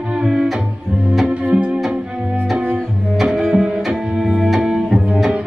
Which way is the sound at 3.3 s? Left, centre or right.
Centre.